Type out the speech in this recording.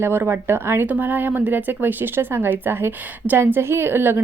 वाटतं. आणि तुम्हाला या मंदिराचं एक वैशिष्ट्य सांगायचं आहे, ज्यांचंही लग्न.